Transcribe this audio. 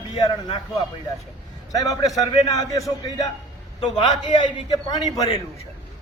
બિયારણ નાખવા પડ્યા છે. સાહેબ, આપણે સર્વેના આદેશો કર્યા તો વાત એ આવી કે પાણી ભરેલું છે.